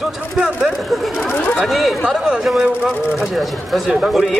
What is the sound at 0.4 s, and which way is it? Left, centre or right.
Speech, centre.